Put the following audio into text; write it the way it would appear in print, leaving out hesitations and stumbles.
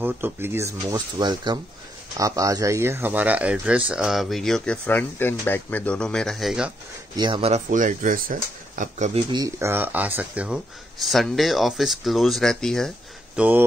हो तो please most welcome, आप आ जाइए। हमारा एड्रेस वीडियो के front end back में दोनों में रहेगा। ये हमारा फुल एड्रेस है, आप कभी भी आ सकते हो। Sunday office close रहती है, तो।